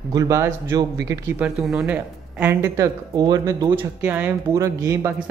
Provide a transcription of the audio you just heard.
गुलबाज जो wicket keeper थे उन्होंने एंड तक ओवर में 2 छक्के आए हैं, पूरा गेम पाकिस्तान।